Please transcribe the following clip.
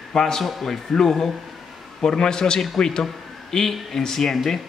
Paso o el flujo por nuestro circuito y enciende.